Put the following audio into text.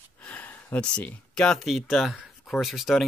Let's see. Gothita. Of course, we're starting